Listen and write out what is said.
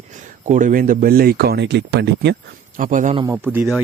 கூடவே இந்த பெல் ஐக்கானை கிளிக் பண்ணிக்கங்க. அப்போ தான் நம்ம புதிதாக